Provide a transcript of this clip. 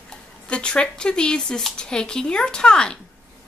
The trick to these is taking your time.